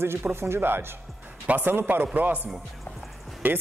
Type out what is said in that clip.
E de profundidade. Passando para o próximo, esse